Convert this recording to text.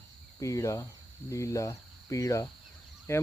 પીળા, લીલા, પીળા એમ.